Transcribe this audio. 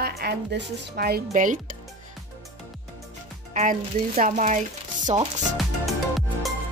And this is my belt. And these are my socks.